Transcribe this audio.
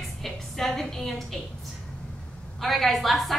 Hip, 7 and 8. All right, guys, last